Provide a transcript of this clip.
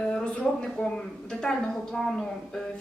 Розробником детального плану.